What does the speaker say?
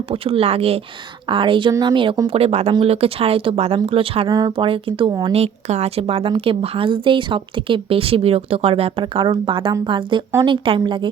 প্রচুর লাগে। আর এই জন্য আমি এরকম করে বাদামগুলোকে ছাড়াই। তো বাদামগুলো ছাড়ানোর পরে কিন্তু অনেক কাজ, বাদামকে ভাজতেই সবথেকে বেশি বিরক্তকর ব্যাপার, কারণ বাদাম ভাজতে অনেক টাইম লাগে।